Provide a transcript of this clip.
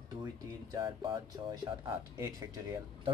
2 3 4 5 6 7 8, 8 factorial.